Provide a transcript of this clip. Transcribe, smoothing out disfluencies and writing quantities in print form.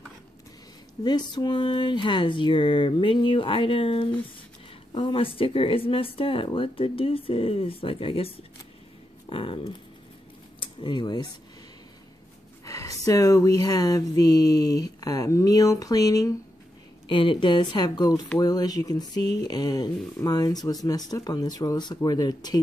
This one has your menu items. Oh, my sticker is messed up. What the deuces? Like, I guess, anyways. So we have the meal planning, and it does have gold foil, as you can see, and mine's was messed up on this roll. It's like where the tape